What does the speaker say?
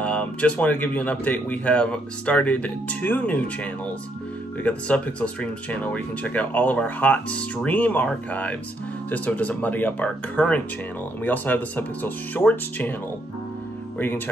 Just wanted to give you an update. We have started two new channels. We got the Subpixel Streams channel where you can check out all of our hot stream archives, just so it doesn't muddy up our current channel. And we also have the Subpixel Shorts channel where you can check